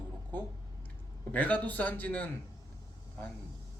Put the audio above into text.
그렇고 메가도스 한지는 한